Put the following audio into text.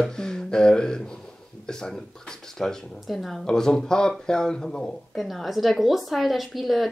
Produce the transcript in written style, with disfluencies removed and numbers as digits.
Ist im Prinzip das Gleiche. Ne? Genau. Aber so ein paar Perlen haben wir auch. Genau, also der Großteil der Spiele,